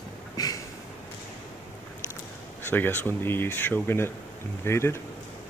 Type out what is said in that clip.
So I guess when the shogunate invaded.